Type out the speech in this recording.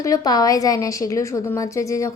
এগুলো পাওয়াই যায় না, সেগুলো শুধুমাত্র যে যখন।